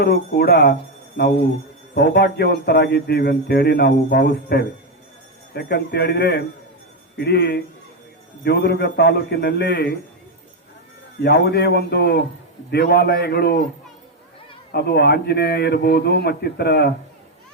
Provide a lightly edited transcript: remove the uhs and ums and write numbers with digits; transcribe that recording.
ಕೂಡ ನಾವು ಸೌಭಾಗ್ಯವಂತರಾಗಿದ್ದೀವಿ ಅಂತೇಳಿ ನಾವು ಭಾವಿಸ್ತೇವೆ. ಯಾಕಂತ ಹೇಳಿದ್ರೆ, ಇಡೀ ದೇವದುರ್ಗ ತಾಲೂಕಿನಲ್ಲಿ ಯಾವುದೇ ಒಂದು ದೇವಾಲಯಗಳು, ಅದು ಆಂಜನೇಯ ಇರ್ಬೋದು, ಮತ್ತಿತರ.